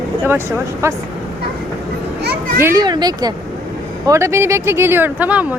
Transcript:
Yavaş yavaş bas. Geliyorum, bekle. Orada beni bekle, geliyorum, tamam mı?